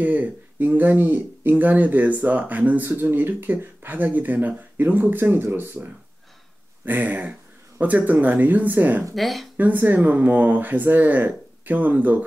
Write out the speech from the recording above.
인간이 인간에 대해서 아는 수준이 이렇게 바닥이 되나 이런 걱정이 들었어요. 네. 어쨌든 간에 윤쌤. 네. 윤쌤은 뭐 회사의 경험도.